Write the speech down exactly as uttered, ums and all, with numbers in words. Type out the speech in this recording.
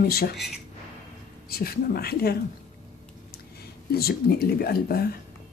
مشى شفنا ما أحلاها الجبنة اللي بقلبها.